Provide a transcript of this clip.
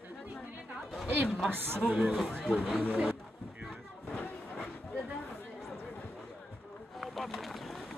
Imma.